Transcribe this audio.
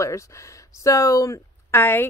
So I